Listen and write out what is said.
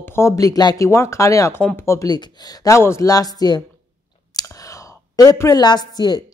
Public, like he wan carry am come public. That was last year, April last year.